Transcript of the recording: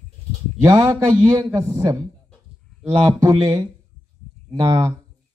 Ïa ka ïing ka sem la pule na.